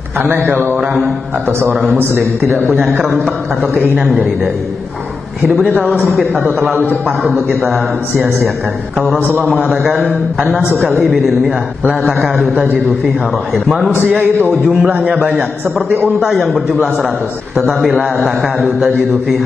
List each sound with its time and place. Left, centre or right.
0.5 s a man's voice: right
0.7 s a man's voice: centre
2.0 s a man's voice: right
5.8 s a man's voice: centre
6.4 s a man's voice: right
7.3 s a man's voice: centre
9.8 s a man's voice: centre
14.5 s a man's voice: centre
16.2 s a man's voice: centre